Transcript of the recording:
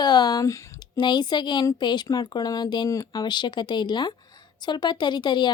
ನೈಸಾಗಿ ಏನು ಪೇಸ್ಟ್ ಮಾಡ್ಕೊಳ್ಳೋದೇನು ಅವಶ್ಯಕತೆ ಇಲ್ಲ, ಸ್ವಲ್ಪ ತರಿ ತರಿ.